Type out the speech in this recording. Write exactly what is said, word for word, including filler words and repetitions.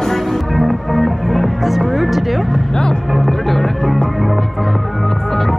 Is this rude to do? No, they're doing it.